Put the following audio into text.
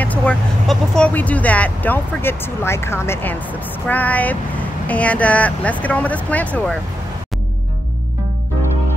Tour. But before we do that, don't forget to like, comment, and subscribe. And let's get on with this plant tour.